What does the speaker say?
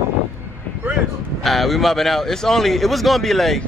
Chris. All right, we mobbing out. It was going to be like